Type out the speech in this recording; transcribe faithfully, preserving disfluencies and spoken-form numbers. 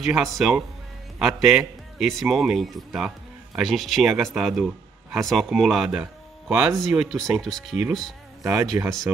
De ração até esse momento, tá? A gente tinha gastado ração acumulada quase oitocentos quilos, tá? De ração.